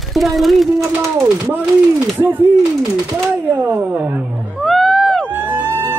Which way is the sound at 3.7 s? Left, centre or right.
Right.